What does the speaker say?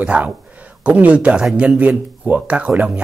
Thảo, cũng như trở thành nhân viên của các hội đồng nhà.